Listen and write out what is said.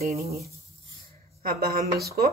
लेनी है। अब हम इसको।